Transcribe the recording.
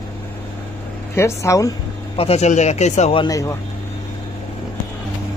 फिर साउंड पता चल जाएगा कैसा हुआ नहीं हुआ।